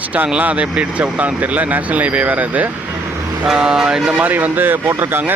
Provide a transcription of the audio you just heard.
இடிச்சிட்டாங்களா, அதை எப்படி இடிச்சு விட்டாங்கன்னு தெரியல. நேஷனல் ஹைவே வேறு இது. இந்த மாதிரி வந்து போட்டிருக்காங்க.